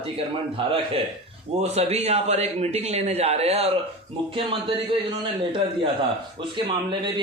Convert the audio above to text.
अतिक्रमण धारक है, वो सभी यहाँ पर एक मीटिंग लेने जा रहे हैं और मुख्यमंत्री को इन्होंने लेटर दिया था, उसके मामले में भी।